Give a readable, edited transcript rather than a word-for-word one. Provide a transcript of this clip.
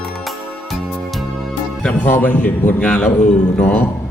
แต่พอมาเห็นผลงานแล้วเออเนาะ